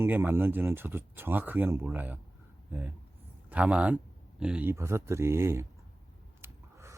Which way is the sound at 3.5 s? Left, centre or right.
Centre.